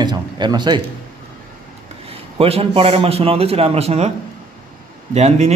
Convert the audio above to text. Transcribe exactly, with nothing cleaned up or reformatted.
छौँ। हेर्नुहोस् है, क्वेसन पढेर म सुनाउँदैछु, राम्रोसँग ध्यान दिने।